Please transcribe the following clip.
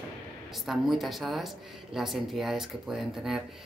Están muy tasadas las entidades que pueden tener.